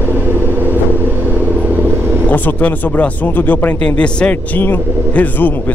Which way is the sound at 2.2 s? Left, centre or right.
Left.